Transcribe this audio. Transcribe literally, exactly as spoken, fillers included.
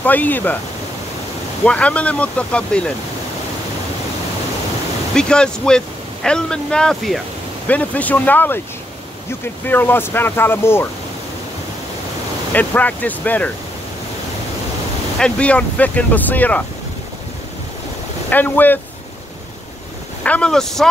Tayyiba wa amalan mutaqabbilan. Because with ilm and nafi'a, beneficial knowledge, you can fear Allah subhanahu wa ta'ala more and practice better and be on fiqh and basira. And with amal.